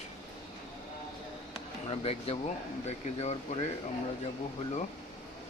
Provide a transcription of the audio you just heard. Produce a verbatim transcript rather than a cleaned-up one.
আমরা ব্যাক যাব। ব্যাকে যাওয়ার পরে আমরা যাব হলো।